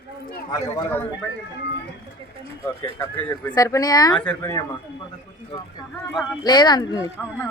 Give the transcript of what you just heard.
Okay, కరెక్ట్గా సరిపోయింది. సరిపోయినాయా? సరిపోయినాయమ్మా. లేదంటుంది.